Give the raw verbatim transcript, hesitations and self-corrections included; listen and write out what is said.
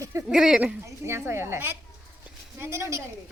Green. ഞാൻ സ്വയം അല്ലേ?